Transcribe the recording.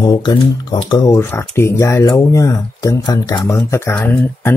Hộ kênh có cơ hội phát triển dài lâu nha. Chân thành cảm ơn tất cả anh.